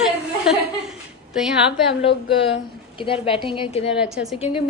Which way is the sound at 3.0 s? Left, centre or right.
Centre.